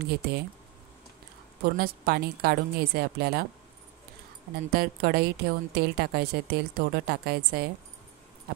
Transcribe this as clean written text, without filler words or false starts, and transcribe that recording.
घेते. पूर्णच पाणी काढून घ्यायचं आहे आपल्याला. नंतर कढई ठेवून तेल टाकायचं आहे. तेल थोडं टाकायचं आहे.